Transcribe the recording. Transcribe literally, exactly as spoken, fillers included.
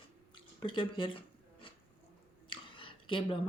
ไปเก็บเห็ด เก็บแล้ว